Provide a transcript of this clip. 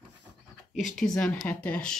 és 17-es.